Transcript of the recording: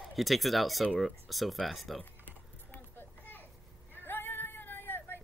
He takes it out so fast though. Once, but not yet, not yet, not yet. My.